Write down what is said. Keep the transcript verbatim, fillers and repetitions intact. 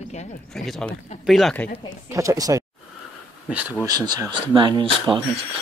Thank you, darling. Be lucky. Okay, Catch up with you soon. Mister Wilson's house, the man who inspired me to